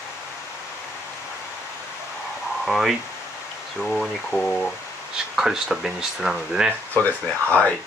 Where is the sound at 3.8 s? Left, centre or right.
Centre.